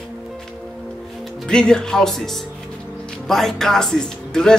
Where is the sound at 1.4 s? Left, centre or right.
Centre.